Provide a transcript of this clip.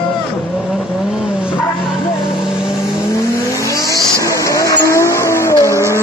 (no speech)